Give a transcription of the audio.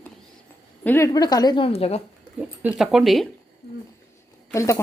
ಇಲ್ಲಿ ಇಟ್ಬಿಡು, ಖಾಲಿ ಐತೆ ನೋಡಿ ಜಾಗ. ಇದು ತಕೊಂಡು ಎಲ್ಲಿ ತಕೊಂಡು?